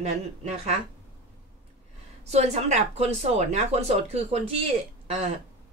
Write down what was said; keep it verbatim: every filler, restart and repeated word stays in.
นั้นนะคะ ส่วนสำหรับคนโสดนะ คนโสดคือคนที่